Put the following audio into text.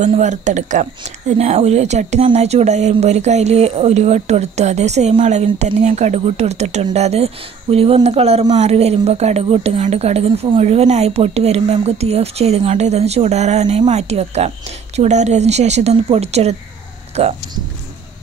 ഒന്ന് വറുത്തെടുക്കാം. അതിന് ഒരു ചട്ടി നന്നായി ചൂടായി വരുമ്പോൾ ഒരു കയ്യിൽ ഉലുവ ഇട്ട് കൊടുത്തു. അതേ സെയിം അളവിൽ തന്നെ ഞാൻ കടുക് ഇട്ട് കൊടുത്തിട്ടുണ്ട്. അത് ഉലുവ ഒന്ന് കളർ മാറി വരുമ്പോൾ കടുക് ഇട്ടുങ്ങാണ്ട് കടുക് മുഴുവനായി പൊട്ടി വരുമ്പോൾ നമുക്ക് തീ ഓഫ് ചെയ്തുങ്ങാണ്ട് ഇതൊന്ന് ചൂടാറാനായി മാറ്റി വെക്കാം. ചൂടാറിയതിന് ശേഷം ഇതൊന്ന് പൊടിച്ചെടുക്കാം.